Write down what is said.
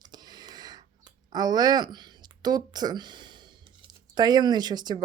Але тут таємничості.